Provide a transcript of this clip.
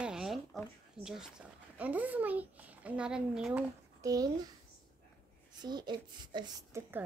And oh, just and this is my another new thing. See, it's a sticker.